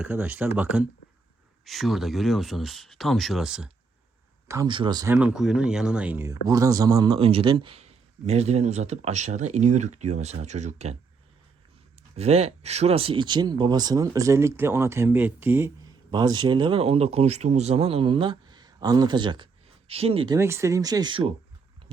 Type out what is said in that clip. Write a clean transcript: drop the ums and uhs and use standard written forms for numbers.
Arkadaşlar bakın, şurada görüyor musunuz? Tam şurası. Tam şurası hemen kuyunun yanına iniyor. Buradan zamanla önceden merdiven uzatıp aşağıda iniyorduk diyor mesela çocukken. Ve şurası için babasının özellikle ona tembih ettiği bazı şeyler var. Onu da konuştuğumuz zaman onunla anlatacak. Şimdi demek istediğim şey şu.